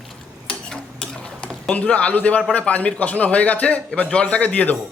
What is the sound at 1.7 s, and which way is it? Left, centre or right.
A man's voice, centre.